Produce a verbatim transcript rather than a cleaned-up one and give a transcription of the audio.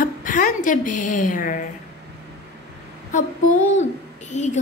A panda bear. A bald eagle.